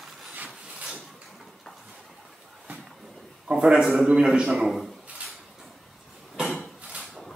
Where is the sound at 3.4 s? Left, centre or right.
Centre.